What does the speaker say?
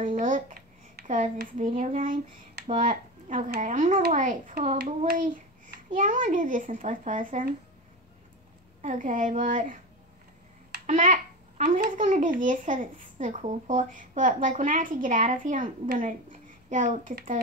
Look, because it's a video game. But, okay, I'm gonna like probably, yeah, I'm gonna do this in first person. Okay, but I'm just gonna do this because it's the cool part. But like when I have to get out of here, I'm gonna go to third.